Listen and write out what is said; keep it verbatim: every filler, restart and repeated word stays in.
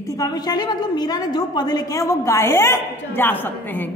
काव्य शैली मतलब मीरा ने जो पद लिखे हैं वो गाए जा सकते हैं।